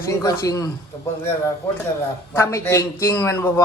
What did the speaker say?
ชิงก็ชิง ก็เบิ่งแต่ละคนแต่ละ ถ้าไม่เก่งจริงมันบ่พอ